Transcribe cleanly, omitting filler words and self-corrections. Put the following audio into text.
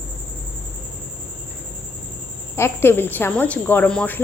1 table চামচ গরম মশলা।